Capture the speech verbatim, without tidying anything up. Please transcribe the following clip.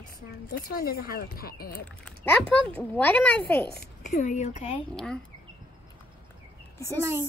Um, this one doesn't have a pet in it. That popped right in my face. Are you okay? Yeah. This is